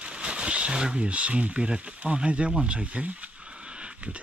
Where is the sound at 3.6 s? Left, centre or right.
Right.